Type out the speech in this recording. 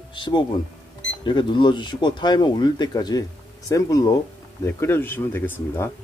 15분 이렇게 눌러주시고 타이머 울릴 때까지 센 불로 끓여주시면 되겠습니다.